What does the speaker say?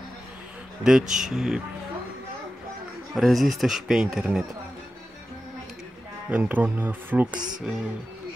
Deci rezistă și pe internet. Într-un flux.